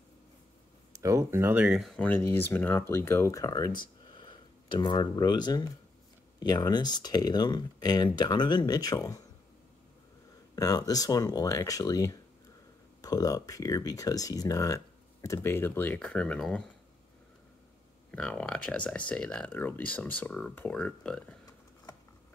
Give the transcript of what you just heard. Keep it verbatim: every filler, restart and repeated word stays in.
Oh, another one of these Monopoly Go cards. DeMar DeRozan, Giannis, Tatum, and Donovan Mitchell. Now, this one will actually put up here because he's not debatably a criminal. Now, watch as I say that, there will be some sort of report, but...